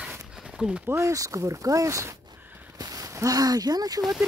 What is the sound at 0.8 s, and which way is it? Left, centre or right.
Speech, right.